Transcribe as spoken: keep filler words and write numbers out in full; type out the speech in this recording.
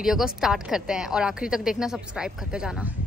Video को start करते हैं और आखिरी तक देखना, सब्सक्राइब करके जाना।